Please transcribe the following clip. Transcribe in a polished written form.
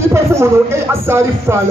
Pipel fu unu, ei, a sari fala.